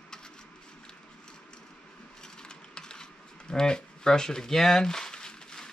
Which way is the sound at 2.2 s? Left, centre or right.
Centre.